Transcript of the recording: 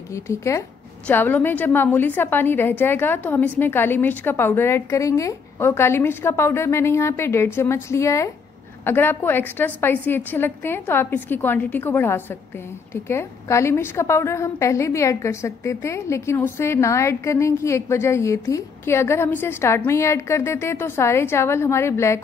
ठीक है। चावलों में जब मामूली सा पानी रह जाएगा तो हम इसमें काली मिर्च का पाउडर ऐड करेंगे और काली मिर्च का पाउडर मैंने यहाँ पे 1.5 चम्मच लिया है। अगर आपको एक्स्ट्रा स्पाइसी अच्छे लगते हैं तो आप इसकी क्वांटिटी को बढ़ा सकते हैं, ठीक है। काली मिर्च का पाउडर हम पहले भी ऐड कर सकते थे, लेकिन उसे ना ऐड करने की एक वजह ये थी कि अगर हम इसे स्टार्ट में ही ऐड कर देते तो सारे चावल हमारे ब्लैक।